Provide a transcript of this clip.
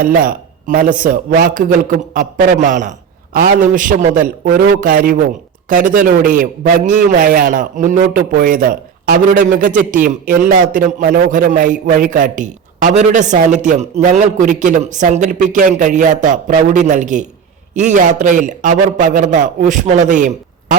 നല്ല മനസ്സ് വാക്കുകൾക്കും അപ്പുറമാണ്. ആ നിമിഷം മുതൽ ഓരോ കാര്യവും കരുതലോടെയും ഭംഗിയുമായാണ് മുന്നോട്ടു പോയത്. അവരുടെ മികച്ച ടീം എല്ലാത്തിനും മനോഹരമായി വഴികാട്ടി. അവരുടെ സാന്നിധ്യം ഞങ്ങൾക്കൊരിക്കലും സങ്കല്പിക്കാൻ കഴിയാത്ത പ്രൗഢി നൽകി. ഈ യാത്രയിൽ അവർ പകർന്ന ഊഷ്മളതയും.